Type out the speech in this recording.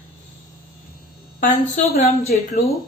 500 ગ્રામ જેટલું.